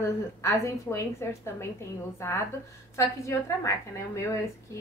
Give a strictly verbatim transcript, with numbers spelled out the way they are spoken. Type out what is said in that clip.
As influencers também têm usado, só que de outra marca, né? O meu é esse aqui.